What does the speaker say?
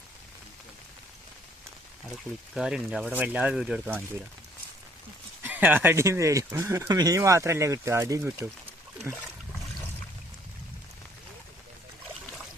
അവിടെ കുളിക്കാരുണ്ട്. അവിടെ വല്ലാതെ വീഡിയോ എടുക്കാൻ പറ്റൂല, അടിയും വരും. മീൻ മാത്രല്ലേ കിട്ടുക, അടിയും കിട്ടും.